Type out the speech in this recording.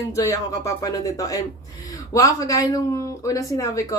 Enjoy ako kapapanood nito. And wow, kagaya nung una sinabi ko,